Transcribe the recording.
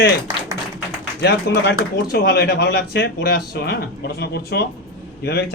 যাই হোক, তোমরা বাড়িতে পড়ছো ভালো, এটা ভালো লাগছে, পড়ে আসছো, হ্যাঁ, পড়াশোনা করছো এভাবে।